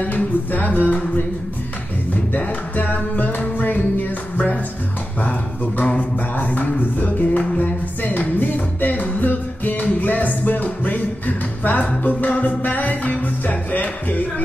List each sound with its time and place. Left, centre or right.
0.0 s music: left
2.3 s music: left
5.9 s music: left